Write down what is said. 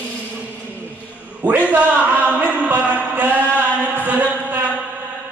وإذا عمنبرك كانت فرقتك.